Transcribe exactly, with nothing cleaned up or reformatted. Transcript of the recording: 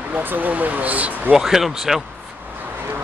What a lonely road. Walking himself.